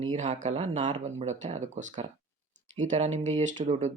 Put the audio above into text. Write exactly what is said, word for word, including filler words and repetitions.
ನೀರು ಹಾಕಲ್ಲ, ನಾರು ಬಂದ್ಬಿಡುತ್ತೆ, ಅದಕ್ಕೋಸ್ಕರ. ಈ ಥರ ನಿಮಗೆ ಎಷ್ಟು ದೊಡ್ಡದು.